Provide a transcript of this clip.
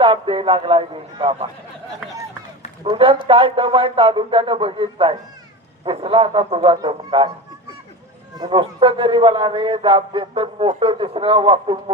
दाब द्यायला लागलाय बाबा. तुझ्यात काय दम आहे तालुक्यानं बघितलाय, दिसला आता तुझा दम काय. नुसतं गरीबाला रे दाब देत, मोठं दिसणं वाकून.